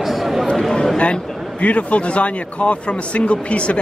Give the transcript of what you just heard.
And beautiful design here, carved from a single piece of